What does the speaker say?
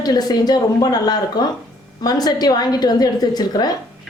சட்டியில் செஞ்சால் ரொம்ப நல்லாயிருக்கும். மண் சட்டி வாங்கிட்டு வந்து எடுத்து வச்சுருக்கிறேன்.